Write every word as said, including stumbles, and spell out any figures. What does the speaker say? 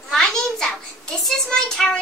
My name's Elle. This is my tarot.